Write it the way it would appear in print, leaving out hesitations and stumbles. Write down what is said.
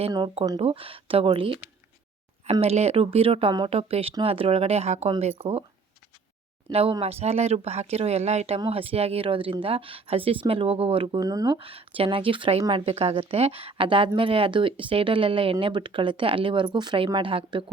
ನೋಡಿಕೊಂಡು ತಗೊಳ್ಳಿ. ಆಮೇಲೆ ರುಬ್ಬಿರೋ ಟೊಮೊಟೊ ಪೇಸ್ಟ್ನು ಅದರೊಳಗಡೆ ಹಾಕ್ಕೊಬೇಕು. ನಾವು ಮಸಾಲೆ ರುಬ್ಬಿ ಹಾಕಿರೋ ಎಲ್ಲ ಐಟಮು ಹಸಿಯಾಗಿರೋದ್ರಿಂದ ಹಸಿ ಸ್ಮೆಲ್ ಹೋಗೋವರೆಗೂ ಚೆನ್ನಾಗಿ ಫ್ರೈ ಮಾಡಬೇಕಾಗತ್ತೆ. ಅದಾದಮೇಲೆ ಅದು ಸೈಡಲ್ಲೆಲ್ಲ ಎಣ್ಣೆ ಬಿಟ್ಕೊಳ್ಳುತ್ತೆ, ಅಲ್ಲಿವರೆಗೂ ಫ್ರೈ ಮಾಡಿ ಹಾಕಬೇಕು.